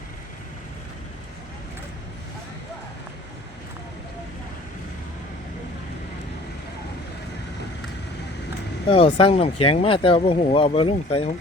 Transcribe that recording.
เอ้าสั่งน้ำแข็งมาแต่ว่าบ่ฮู้ว่าเอาไปลงไสผม